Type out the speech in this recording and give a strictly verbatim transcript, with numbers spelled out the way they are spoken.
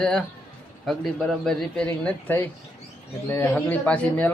હગડી બરાબર રિપેરિંગ નથી થઈ, એટલે હગડી પાછી મેલ.